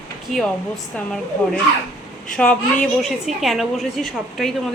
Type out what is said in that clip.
কি অবস্থা আমার ঘরে, সব নিয়ে বসেছি, কেন বসেছি সবটাই তোমাদের।